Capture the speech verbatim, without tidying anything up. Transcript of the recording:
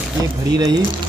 ये भरी रही।